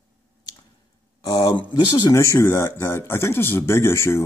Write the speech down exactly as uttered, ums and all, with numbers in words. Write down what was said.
Um, this is an issue that, that I think this is a big issue.